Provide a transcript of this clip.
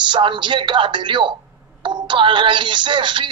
Incendier gare de Lyon, boparalyse ville.